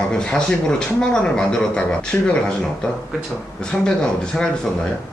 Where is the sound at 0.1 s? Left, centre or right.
Centre.